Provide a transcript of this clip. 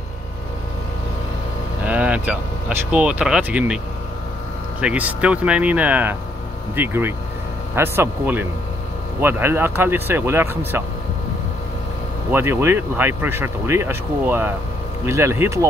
ها انت أشكو ترغا تقني تلاقي 86 degree. ها ال subcooling واد على الأقل خصو يغولي 5 وادي يغولي ال high pressure تغولي أشكو الا ال heat.